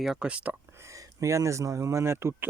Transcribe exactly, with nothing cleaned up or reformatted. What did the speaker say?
Якось так. Ну, я не знаю, у мене тут.